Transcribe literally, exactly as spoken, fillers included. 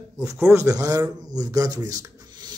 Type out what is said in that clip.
Of course, the higher we've got risk.